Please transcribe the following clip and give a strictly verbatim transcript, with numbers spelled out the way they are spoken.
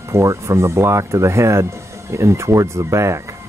Port from the block to the head and towards the back.